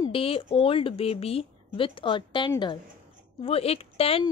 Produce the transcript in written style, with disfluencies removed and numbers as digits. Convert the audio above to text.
Day old baby with a tender, वो एक 10